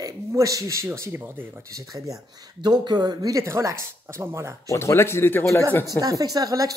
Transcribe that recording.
Et moi, je suis aussi débordé, moi, tu sais très bien. Donc, lui, il était relax à ce moment-là. Pour être relax, il était relax. Si t'as fait ça relax.